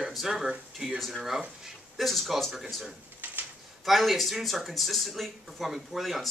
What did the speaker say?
Observer 2 years in a row, this is cause for concern. Finally, if students are consistently performing poorly on